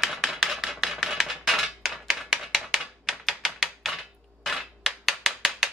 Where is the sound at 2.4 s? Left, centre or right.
Centre.